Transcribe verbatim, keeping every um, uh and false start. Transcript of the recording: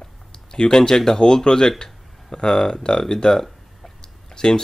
You can check the whole project uh, the, with the same.